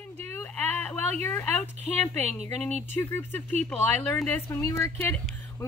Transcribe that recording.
You can do while you're out camping. You're gonna need two groups of people. I learned this when we were a kid. We